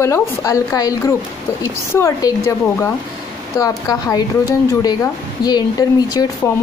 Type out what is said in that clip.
Of alkyl group. तो इप्सो attack जब होगा तो आपका हाइड्रोजन जुड़ेगा, ये इंटरमीडिएट फॉर्म।